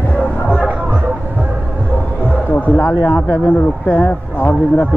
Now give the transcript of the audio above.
तो फिलहाल यहाँ पे अभी हम लोग रुकते हैं और भी मेरा।